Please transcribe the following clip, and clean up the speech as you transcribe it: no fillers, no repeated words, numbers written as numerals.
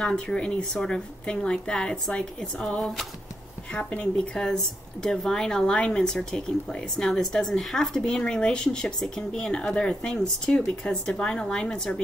Gone through any sort of thing like that. It's like it's all happening because divine alignments are taking place. Now, this doesn't have to be in relationships. It can be in other things too, because divine alignments are